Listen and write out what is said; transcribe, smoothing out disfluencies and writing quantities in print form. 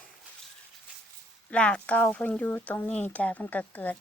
รากเก่าเพิ่นอยู่ตรงนี้จ้ะ เพิ่นก็เกิด